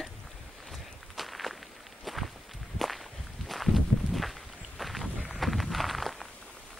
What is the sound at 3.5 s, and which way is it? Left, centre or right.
Walk, centre.